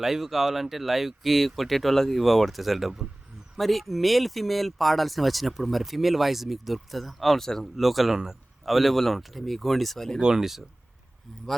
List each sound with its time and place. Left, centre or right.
0.0 s speech: centre
10.2 s speech: centre